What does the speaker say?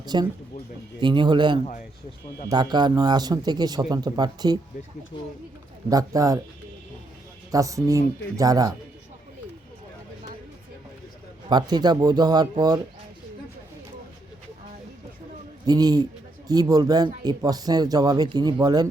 পাচ্ছেন, তিনি হলেন ঢাকা ৯ আসন থেকে স্বতন্ত্র প্রার্থী ডাক্তার তাসনিম জারা। প্রার্থিতা বৈধ হওয়ার পর তিনি কি বলবেন, এই প্রশ্নের জবাবে তিনি বলেন।